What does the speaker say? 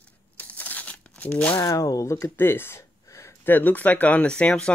Wow, look at this. That looks like on the Samsung.